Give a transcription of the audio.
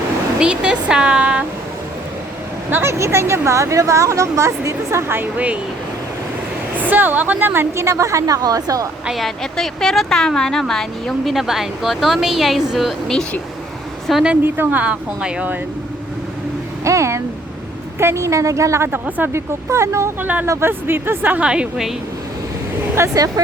Dito sa... Nakikita niyo ba? Binaba ako ng bus dito sa highway. So, ako naman, kinabahan ako. So, ayan. Ito, pero tama naman yung binabaan ko. Tomei Yaizu Nishi. So, nandito nga ako ngayon. And, kanina naglalakad ako. Sabi ko, paano ako lalabas dito sa highway? Kasi